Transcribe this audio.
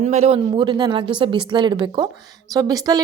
ಮೇಲೆ ಒಂದು 3ರಿಂದ 4 ದಿವಸ ಬಿಸಿಲಲ್ಲಿ ಇಡಬೇಕು. ಸೊ ಬಿಸಿಲಲ್ಲಿ.